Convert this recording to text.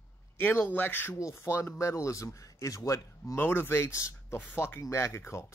Intellectual fundamentalism is what motivates the fucking MAGA cult.